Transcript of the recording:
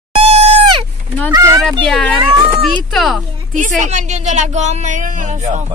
Non ti arrabbiare. Vito, ti Io sto mangiando la gomma, io non lo so.